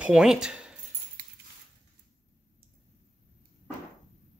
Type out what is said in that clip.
point.